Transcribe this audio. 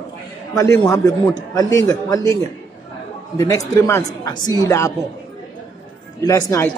Ungalinge uhambe kumuntu, ungalinge, ungalinge. In the next 3 months asiyilapho. Ila singayi.